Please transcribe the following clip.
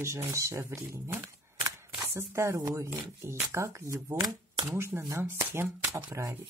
Ближайшее время со здоровьем и как его нужно нам всем поправить.